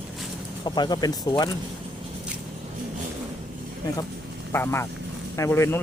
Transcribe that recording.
เข้าไปก็เป็นสวน นะครับป่าหมากในบริเวณนู้น